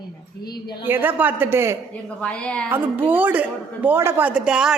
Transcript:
எதை பார்த்துட்டு? எங்க பையன் அந்த போர்டை பார்த்துட்டா?